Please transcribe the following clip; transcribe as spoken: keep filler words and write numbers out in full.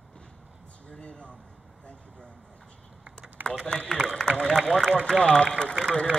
It's really an honor. Thank you very much. Well, thank you. And we have one more job for Fibber here.